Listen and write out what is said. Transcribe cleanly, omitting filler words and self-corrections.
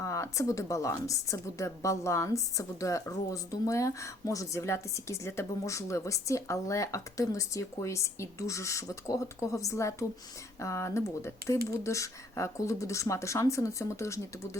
Це буде баланс, це буде баланс, це буде роздуми, можуть з'являтися якісь для тебе можливості, але активності якоїсь і дуже швидкого такого взлету не буде. Ти будеш, коли будеш мати шанси на цьому тижні, ти будеш.